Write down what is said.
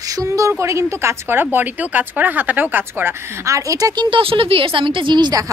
সুন্দর করে কিন্তু কাজ করা, বডিতেও কাজ করা, হাতাটাও কাজ করা। আর এটা কিন্তু আসলে ভিউয়ার্স আমি একটা জিনিস দেখাবো।